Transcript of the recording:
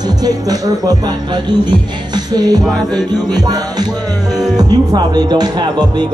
Take the herb up out my doobie ashtray. Why they do me that way? You probably don't have a big.